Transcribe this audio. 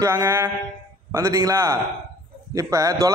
வாங்க, வந்துட்டீங்களா? இப்போ.